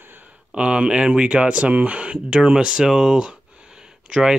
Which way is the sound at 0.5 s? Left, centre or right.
Centre.